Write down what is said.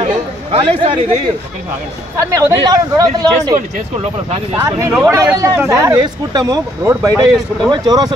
College sir ఇది. చేసుకోండి, లోపల చేసుకుంటాము, రోడ్ బయట చేసుకుంటాము, చౌరస్తా.